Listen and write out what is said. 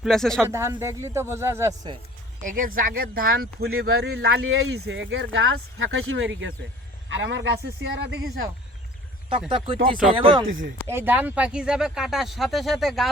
প্লাসের সব ধান দেখলি তো বোঝা যাচ্ছে, এগের জাগের ধান ফুলি বাড়ি লালিয়ে আইছে, এগের গাছ ফ্যাকাশি মেরে গেছে। আর আমার গাছের চেহারা দেখিস, টকটক করতেছে। এবং এই ধান পাকি যাবে কাটার সাথে সাথে গাছ।